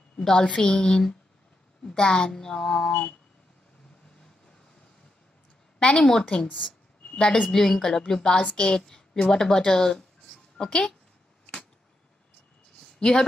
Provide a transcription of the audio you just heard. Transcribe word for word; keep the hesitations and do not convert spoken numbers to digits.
dolphin, then uh, many more things that is blue in color, blue basket, blue water bottle. Okay, you have to.